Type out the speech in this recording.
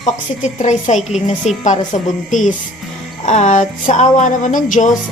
Oxytetracycline na safe para sa buntis. At sa awa naman ng Diyos,